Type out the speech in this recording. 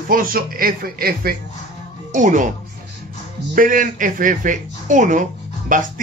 Alfonso FF 1, Belén FF 1, Bastián.